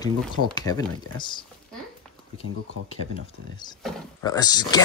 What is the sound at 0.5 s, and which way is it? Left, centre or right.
Speech, centre.